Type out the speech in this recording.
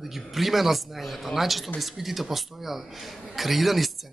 Да ги применат знаењата. Најчесто на испитите постоеа креирани сценарии.